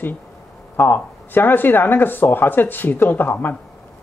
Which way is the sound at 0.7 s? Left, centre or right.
Left.